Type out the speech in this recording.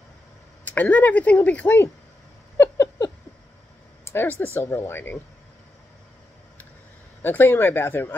And then everything will be clean. There's the silver lining. I'm cleaning my bathroom.